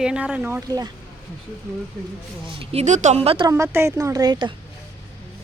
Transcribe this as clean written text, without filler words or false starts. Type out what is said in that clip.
ಏನಾರ ನೋಡ್ರಲ್ಲ. ಇದು 99 ಐತೆ ನೋಡ್ರಿ ರೇಟ್.